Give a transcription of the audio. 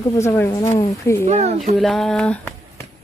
गोबाव जाबायमोन आं फैयैया। थोला।